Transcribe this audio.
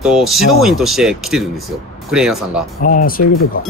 指導員として来てるんですよ。クレーン屋さんが。ああ、そういうことか。